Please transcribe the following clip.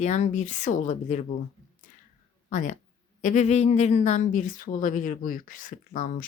Diyen birisi olabilir bu. Hani ebeveynlerinden birisi olabilir bu yükü sırtlanmış.